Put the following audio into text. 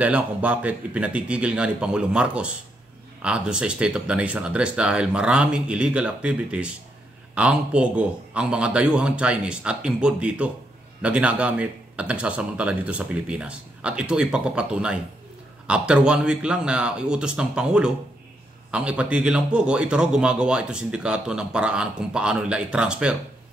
Dahilan kung bakit ipinatitigil nga ni Pangulong Marcos doon sa State of the Nation Address dahil maraming illegal activities ang POGO, ang mga dayuhang Chinese at involved dito na ginagamit at nagsasamantala dito sa Pilipinas. At ito ay pagpapatunay. After one week lang na iutos ng Pangulo ang ipatigil ng POGO, ito raw gumagawa ito sindikato ng paraan kung paano nila i-transfer.